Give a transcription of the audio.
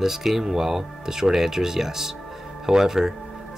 This game? Well, the short answer is yes. However,